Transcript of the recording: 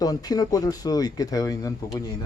핀을 꽂을 수 있게 되어 있는 부분이.